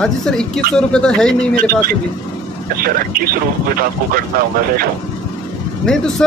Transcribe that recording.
हाँ जी सर, 2100 रुपये तो है ही नहीं मेरे पास अभी। सर 2100 रुपये तो आपको करना होगा सर। नहीं तो सर।